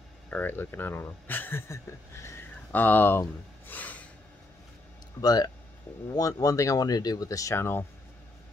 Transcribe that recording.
Alright looking, I don't know. But one thing I wanted to do with this channel.